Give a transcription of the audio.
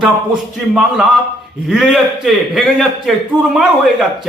পশ্চিম বাংলা হিলে যাচ্ছে, ভেঙে যাচ্ছে, চুরমার হয়ে যাচ্ছে।